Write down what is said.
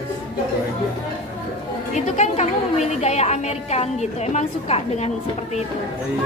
Itu kan kamu memilih gaya American gitu, emang suka dengan seperti itu? Iya.